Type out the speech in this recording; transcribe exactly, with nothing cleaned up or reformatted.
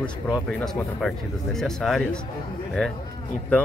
Próprio aí nas contrapartidas necessárias, né? Então,